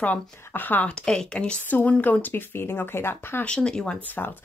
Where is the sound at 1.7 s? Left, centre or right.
Left.